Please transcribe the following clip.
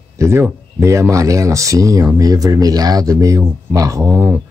Entendeu? Meio amarelo assim, ó, meio avermelhado, meio marrom.